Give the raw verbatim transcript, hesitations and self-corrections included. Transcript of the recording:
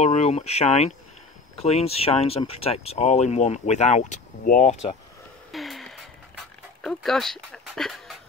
Room Shine. Cleans, shines and protects all in one without water. Oh gosh.